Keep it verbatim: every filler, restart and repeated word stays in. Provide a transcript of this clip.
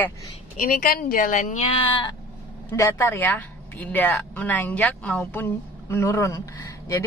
Ini kan jalannya datar ya, tidak menanjak maupun menurun. Jadi